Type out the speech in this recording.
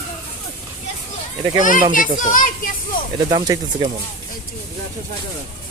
এটা কেমন দাম চাইতেছো? এটা দাম চাইতেছো কেমন?